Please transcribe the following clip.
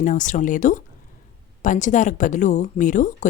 అవసరం లేదు. పంచదారకు బదులు మీరు.